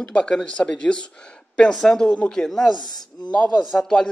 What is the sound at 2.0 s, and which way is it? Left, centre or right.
Speech, left.